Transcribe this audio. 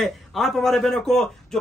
आप हमारे बहनों को जो।